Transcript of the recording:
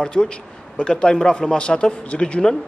ፓርቲዎች በቀጣይ ምዕራፍ ለማሳተፍ ዝግጁ ነን።